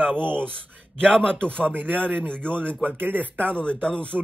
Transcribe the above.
La voz. Llama a tus familiares en New York, en cualquier estado de Estados Unidos.